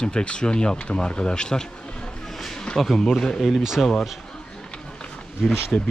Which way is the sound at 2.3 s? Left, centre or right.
Centre.